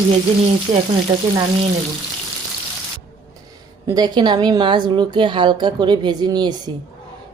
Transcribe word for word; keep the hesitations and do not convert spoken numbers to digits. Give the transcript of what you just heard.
ভেজে নিয়েছি, এখন এটাকে নামিয়ে নেব। দেখেন, আমি মাছগুলোকে হালকা করে ভেজে নিয়েছি।